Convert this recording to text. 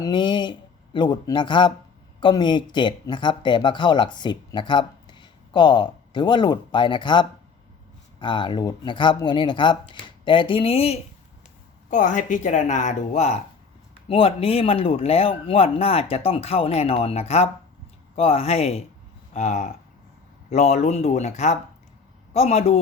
นี้หลุดนะครับ ก็มี7นะครับ แต่มาเข้าหลัก10นะครับ ก็ถือว่าหลุดไปนะครับ หลุดนะครับงวดนี้นะครับ แต่ทีนี้ ก็ให้พิจารณาดูว่า งวดนี้มันหลุดแล้วงวดหน้าจะต้องเข้าแน่นอนนะครับ ก็ให้ รอลุ้นดูนะครับ ก็มาดู